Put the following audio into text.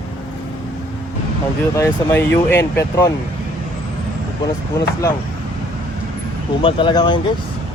Nandito tayo sa may UN Petron. Punas-punas lang. Tumal talaga ngayon, guys.